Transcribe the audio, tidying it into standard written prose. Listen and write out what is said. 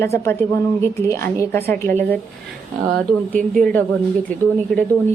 चपाती बनवून घेतली आणि एका साईडला लगेच 2-3 दिरडं बनवून घेतली, दोन्हीकडे दोन्ही.